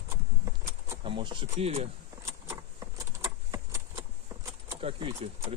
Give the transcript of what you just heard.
А может 4. Как видите,